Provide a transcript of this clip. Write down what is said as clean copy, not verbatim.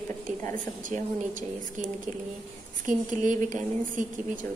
पत्तेदार सब्जियां होनी चाहिए स्किन के लिए। स्किन के लिए विटामिन सी की भी।